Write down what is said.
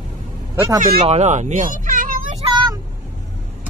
แล้วทำเป็นรอยแล้วเหรอเนี่ย นี่ค่ะท่านผู้ชม